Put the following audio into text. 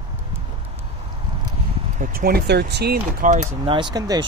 For 2013, the car is in nice condition.